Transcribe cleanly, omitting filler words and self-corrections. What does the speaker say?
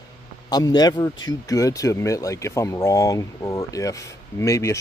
I'm never too good to admit, like, if I'm wrong or if maybe I